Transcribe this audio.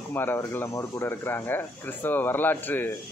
குமார் அவர்கள் நம்மோடு கூட இருக்கிறாங்க. கிறிஸ்தவ வரலாற்று